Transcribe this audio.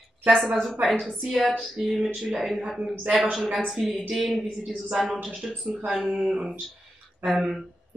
Die Klasse war super interessiert, die MitschülerInnen hatten selber schon ganz viele Ideen, wie sie die Susanne unterstützen können und